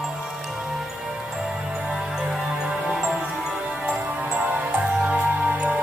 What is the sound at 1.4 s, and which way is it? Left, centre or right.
Music, centre.